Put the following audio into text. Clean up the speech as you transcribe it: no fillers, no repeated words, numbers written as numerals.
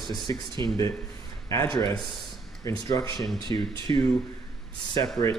A 16-bit address instruction to two separate